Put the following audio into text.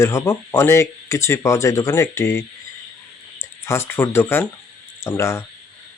হব। অনেক কিছুই পাওয়া যায় দোকানে, একটি ফাস্টফুড দোকান। আমরা।